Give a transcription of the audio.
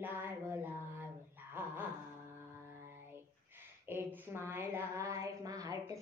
Alive, alive, alive. It's my life, my heart is.